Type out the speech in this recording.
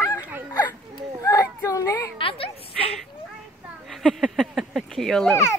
I've done it. Look at your little